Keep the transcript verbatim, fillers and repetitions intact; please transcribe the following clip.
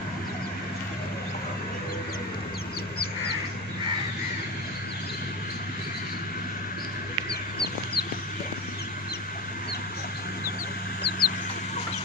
(no speech)